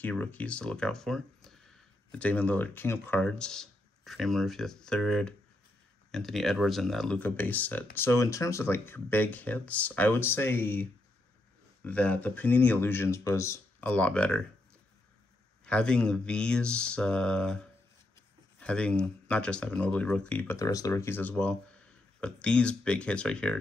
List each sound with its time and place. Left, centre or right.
0.0 s speech: centre
15.6 s speech: centre
18.6 s speech: centre